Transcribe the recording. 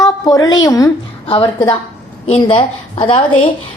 பொருளையும் அவருக்கு தான். இந்த அதாவது.